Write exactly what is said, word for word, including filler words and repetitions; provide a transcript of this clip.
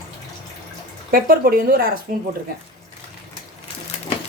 Pepper பொடி வந்து ஒரு அரை ஸ்பூன் போட்டிருக்கேன்.